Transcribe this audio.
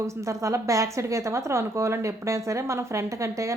తర్వాత అలా బ్యాక్ సైడ్కి అయితే మాత్రం అనుకోవాలండి. ఎప్పుడైనా సరే మనం ఫ్రంట్ కంటే.